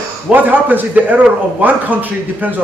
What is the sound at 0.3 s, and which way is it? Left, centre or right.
A man's voice, right.